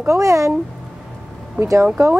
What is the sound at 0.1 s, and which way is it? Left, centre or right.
Speech, right.